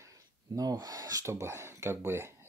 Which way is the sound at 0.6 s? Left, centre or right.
Right.